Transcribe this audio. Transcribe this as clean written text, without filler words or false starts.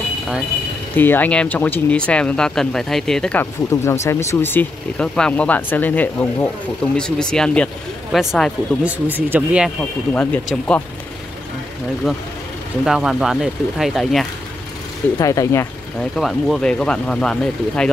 Đấy. Thì anh em trong quá trình đi xe chúng ta cần phải thay thế tất cả phụ tùng dòng xe Mitsubishi thì các bạn sẽ liên hệ và ủng hộ phụ tùng Mitsubishi An Việt, website phụ tùng mitsubishi.vn hoặc phụ tùng anviet.com. Đấy, gương chúng ta hoàn toàn để tự thay tại nhà, tự thay tại nhà. Đấy, các bạn mua về các bạn hoàn toàn để tự thay được.